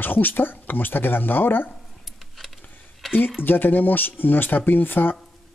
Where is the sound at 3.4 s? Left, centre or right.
Left.